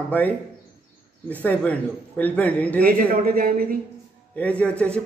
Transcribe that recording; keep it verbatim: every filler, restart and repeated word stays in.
అబ్బాయి మిస్ అయిపోయిండు, వెళ్ళిపోయిండు ఇంటి నుంచి. ఏజ్ ఎంత ఉంటుంది ఆమెది? ఏజ్ వచ్చేసి.